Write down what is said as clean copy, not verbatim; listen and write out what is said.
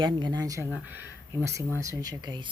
Ganahan siya nga himas-himason siya, guys.